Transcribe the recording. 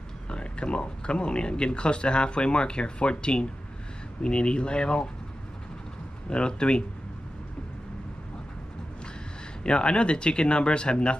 All right, come on. Come on, man. Getting close to halfway mark here. 14. We need 11. Little 3. You know, I know the ticket numbers have nothing.